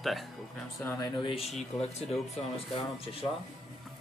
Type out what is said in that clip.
Koukneme se na nejnovější kolekci Dope, co nám dneska ráno přišla.